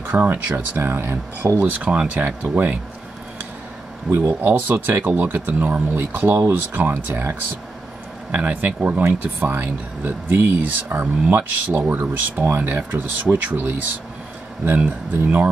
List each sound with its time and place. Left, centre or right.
0.2 s speech: right
1.6 s speech: right
4.1 s speech: right
4.4 s speech: right
5.9 s speech: right
6.7 s speech: right
8.3 s speech: right
9.0 s speech: right
14.8 s speech: right